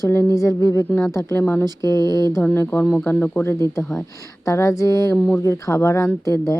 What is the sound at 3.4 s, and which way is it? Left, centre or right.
A woman's voice, left.